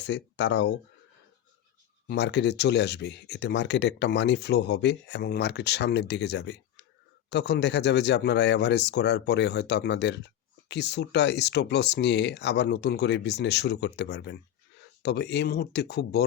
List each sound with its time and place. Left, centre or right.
0.0 s speech: left
2.0 s speech: left